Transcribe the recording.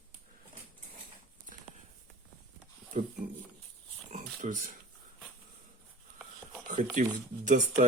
Тут, тобто, хотів достати.